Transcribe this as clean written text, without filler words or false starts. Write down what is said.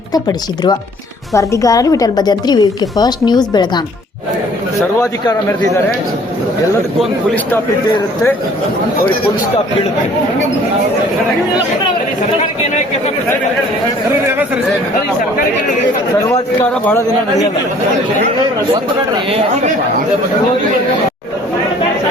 ವ್ಯಕ್ತಪಡಿಸಿದರು. ವರದಿಗಾರರು Vithal Bhajantri, VK first news, Belgaum. ಸರ್ವಾಧಿಕಾರ ಮೆರೆದಿದ್ದಾರೆ. ಎಲ್ಲದಕ್ಕೂ ಒಂದು ಪೊಲೀಸ್ ಸ್ಟಾಪ್ ಇದ್ದೇ ಇರುತ್ತೆ. ಅವ್ರಿಗೆ ಪೊಲೀಸ್ ಸ್ಟಾಪ್ ಬೀಳುತ್ತೆ. ಸರ್ವಾಧಿಕಾರ ಬಹಳ ದಿನ ನಡೆಯಲ್ಲ.